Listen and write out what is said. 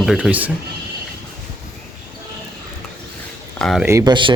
Complete হয়েছে। আর এই পাশে।